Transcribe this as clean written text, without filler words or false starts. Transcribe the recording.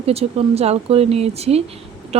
কিছুক্ষণ জাল করে নিয়েছি।